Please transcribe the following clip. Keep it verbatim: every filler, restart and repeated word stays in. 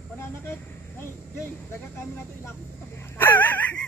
Pananakit. Hey, Jay, daga kami nato ilakot sa buka.